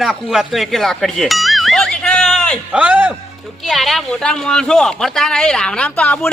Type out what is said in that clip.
નાખું આ તો એકે લાકડીએ. ઓ જેઠાઈ. હા. સુકી અરે મોટા માણસો વાપરતા નહીં, રામ રામ તો આબુ.